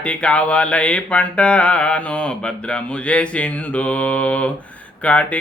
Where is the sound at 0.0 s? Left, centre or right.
Left.